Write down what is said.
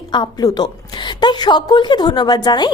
আপ্লুত। তাই সকলকে ধন্যবাদ জানাই।